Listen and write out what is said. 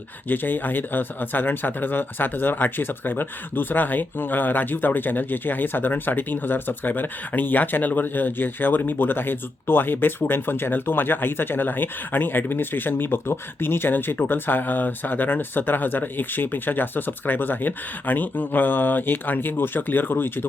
ज्याचे आहेत साधारण 7800 सबस्क्रायबर. दुसरा आहे राजीव तावडे चॅनल, ज्याचे आहे साधारण 3500 सबस्क्रायबर. आणि या चॅनलवर ज्याच्यावर मी बोलत आहे तो आहे best food and fun channel. तो माझ्या आईचा चॅनल आहे आणि ॲडमिनिस्ट्रेशन मी बघतो. तिन्ही चॅनलचे टोटल साधारण 17,100पेक्षा जास्त सबस्क्रायबर्स आहेत. आणि एक आणखी गोष्ट क्लिअर करू इच्छितो.